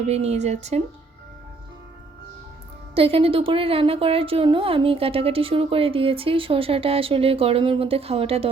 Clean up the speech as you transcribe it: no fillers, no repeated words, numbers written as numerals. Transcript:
নিয়ে যাচ্ছেন। তো এখানে দুপুরে রান্না করার জন্য আমি কাটাকাটি শুরু করে দিয়েছি। শসাটা আসলে গরমের মধ্যে খাওয়াটা।